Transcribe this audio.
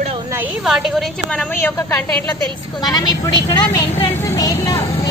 కూడా ఉన్నాయి. వాటి గురించి మనము ఈ యొక్క కంటెంట్ లో తెలుసుకుందాం. మనం ఇప్పుడు ఇక్కడ ఎంట్రన్స్.